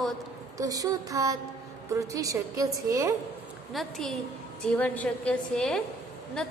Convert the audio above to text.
તો શું થાત? પૃથ્વી શક્ય છે નથી, જીવન શક્ય છે.